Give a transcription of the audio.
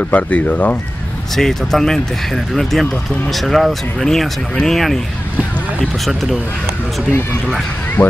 El partido, ¿no? Sí, totalmente. En el primer tiempo estuvo muy cerrado, se nos venían y por suerte lo supimos controlar. Bueno.